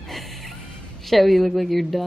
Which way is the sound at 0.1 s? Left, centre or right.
Centre.